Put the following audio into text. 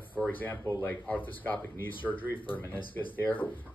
For example, like arthroscopic knee surgery for meniscus tear.